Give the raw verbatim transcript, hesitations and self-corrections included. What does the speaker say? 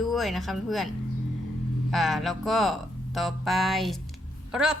ด้วยนะคะเพื่อน อ่าแล้วก็ต่อไป รอบ